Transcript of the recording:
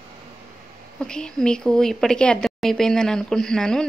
Okay, మీకు ఇప్పటికే అర్థమైపోయిందని అనుకుంటున్నాను.